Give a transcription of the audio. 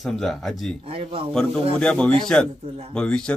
समजा आजी, अरे भाऊ, परंतु उद्या भविष्यात तुला. भविष्यात.